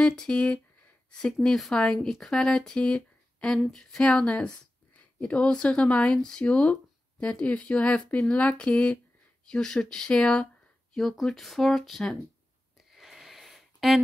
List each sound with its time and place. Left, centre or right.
0.0 s speech: centre
4.0 s speech: centre
12.9 s a sound: centre